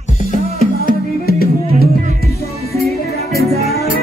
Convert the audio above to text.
หน้าตาดีไม่มีคู่คืนนี้ส่งสีดังๆเลยจ้า